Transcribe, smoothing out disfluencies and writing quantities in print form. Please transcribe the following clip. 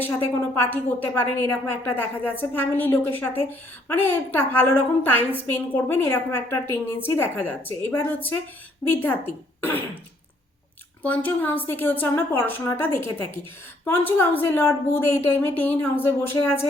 সাথে কোনো পার্টি করতে পারেন, এরকম একটা দেখা যাচ্ছে। ফ্যামিলি লোকের সাথে মানে একটা ভালো রকম টাইম স্পেন্ড করবেন, এরকম একটা টেন্ডেন্সি দেখা যাচ্ছে। এবার হচ্ছে বিদ্যার্থী, পঞ্চম হাউস থেকে হচ্ছে আমরা পড়াশোনাটা দেখে থাকি। পঞ্চম হাউসের লর্ড বুধ এই টাইমে 10 হাউসে বসে আছে।